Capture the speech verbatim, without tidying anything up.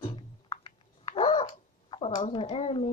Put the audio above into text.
Oh, well, that was an enemy.